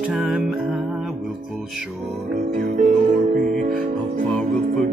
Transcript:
Time I will fall short of your glory. How far will